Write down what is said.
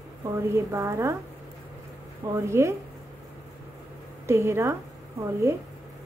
और ये 12 और ये 13 और ये।